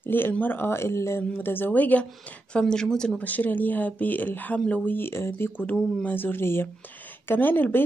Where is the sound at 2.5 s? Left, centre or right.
Centre.